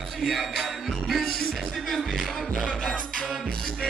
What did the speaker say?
Yeah, I got a new bitch. She said she miss me, I'm going back to club. She